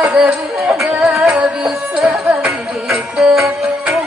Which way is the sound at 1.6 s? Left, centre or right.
Centre.